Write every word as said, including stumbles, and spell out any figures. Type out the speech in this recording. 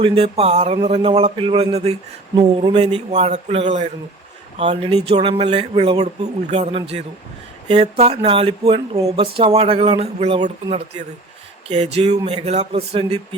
സ്കൂളിന്റെ പാറ നിറഞ്ഞ വളപ്പിൽ വിളഞ്ഞത് നൂറുമേനി വാഴക്കുലകളായിരുന്നു. Antony John M L A വിളവെടുപ്പ് ഉദ്ഘാടനം ചെയ്തു. ഏത്ത, ഞാലിപ്പൂവൻ, റോബസ്റ്റ വാഴകളാണ് വിളവെടുപ്പ് നടത്തിയത്. K J U മേഖലാ പ്രസിഡന്റ് പി.